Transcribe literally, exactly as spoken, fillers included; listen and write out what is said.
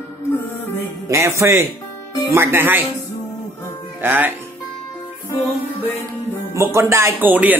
Nghe phê, mạch này hay. Đấy. Một con đài cổ điển.